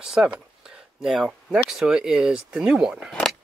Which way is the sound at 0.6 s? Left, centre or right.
Centre.